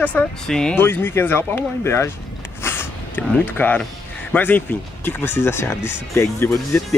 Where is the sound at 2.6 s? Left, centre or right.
Left.